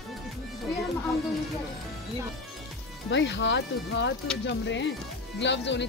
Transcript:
ये हम दोनों की। भाई हाथ हाथ जम रहे हैं, ग्लव्स होने।